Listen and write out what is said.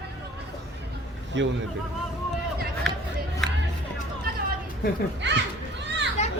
귀여운 애들.